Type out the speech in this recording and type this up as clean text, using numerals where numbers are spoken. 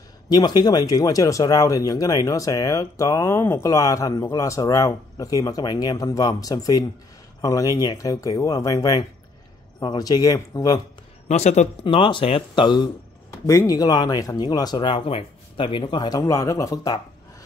Nhưng mà khi các bạn chuyển qua chế độ surround thì những cái này nó sẽ có một cái loa thành một cái loa surround. Khi mà các bạn nghe âm thanh vòm, xem phim hoặc là nghe nhạc theo kiểu vang vang hoặc là chơi game vân vân, nó sẽ tự biến những cái loa này thành những cái loa surround các bạn, tại vì nó có hệ thống loa rất là phức tạp.